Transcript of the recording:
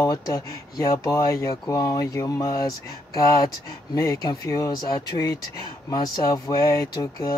Your boy, you're grown, you must got me confused. I treat myself way too good.